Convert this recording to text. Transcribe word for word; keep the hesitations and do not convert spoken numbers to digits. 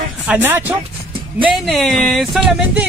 A Nacho. Nene, solamente.